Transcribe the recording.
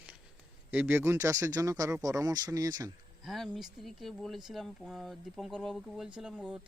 এই বেগুন চাষের জন্য কারোর পরামর্শ নিয়েছেন? হ্যাঁ, মিস্ত্রিকে বলেছিলাম, দীপঙ্কর বাবুকে বলছিলাম, ও।